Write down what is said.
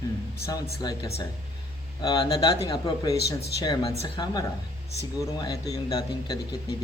Sounds like a sir. Na dating Appropriations Chairman sa Kamara. Siguro nga ito yung dating kadikit ni